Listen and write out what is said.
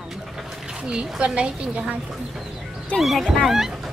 យីប៉ុណ្ណេះចេញទៅហើយ ចេញតែក្តៅ។